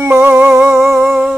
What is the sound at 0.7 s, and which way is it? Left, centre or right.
Music, right.